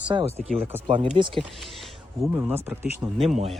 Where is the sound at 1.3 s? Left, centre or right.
Centre.